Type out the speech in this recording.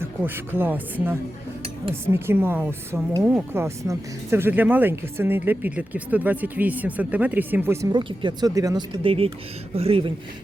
Також класна. З Мікі Маусом. О, класно. Це вже для маленьких, це не для підлітків. 128 сантиметрів, 7-8 років, 599 гривень.